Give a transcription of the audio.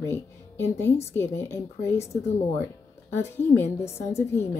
In thanksgiving and praise to the Lord. Of Heman, the sons of Heman.